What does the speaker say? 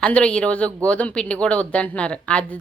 అందులో ఈరోజు గోధుమ పిండి కూడా వద్దంటున్నారు. అది.